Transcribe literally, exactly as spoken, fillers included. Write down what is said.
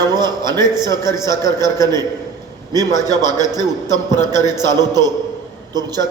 त्यामुळं अनेक सहकारी साखर कारखाने मी माझ्या भागातले उत्तम प्रकारे चालवतो. तुमच्या.